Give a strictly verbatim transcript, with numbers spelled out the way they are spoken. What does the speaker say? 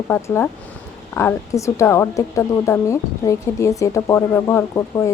পাতলা। আর কিছুটা অর্ধেকটা দুধ আমি রেখে দিয়েছি, এটা পরে ব্যবহার করব।